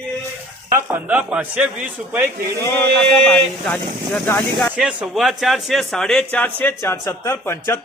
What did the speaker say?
15, 520 रुपये खेडी. झाली झाली का? 400, 425, 450, 470, 75.